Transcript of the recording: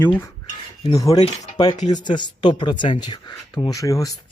Він горить в пеклі, це 100%, тому що його.